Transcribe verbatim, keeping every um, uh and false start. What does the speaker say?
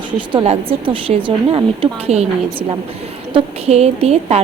অসুস্থ লাগছে, তো সেজন্য আমি একটু খেয়ে নিয়েছিলাম। তো খেয়ে দিয়ে তার।